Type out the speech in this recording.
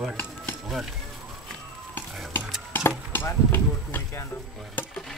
Wari. Wari.